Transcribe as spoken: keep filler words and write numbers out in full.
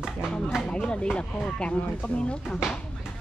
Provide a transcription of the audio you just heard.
Không tháng bảy là đi là khô cằn, không có miếng nước nào hết.